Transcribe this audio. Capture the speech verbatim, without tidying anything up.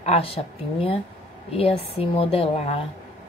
a chapinha e assim modelar.